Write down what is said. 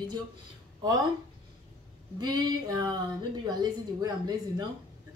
Video, or be maybe you are lazy the way I'm lazy now.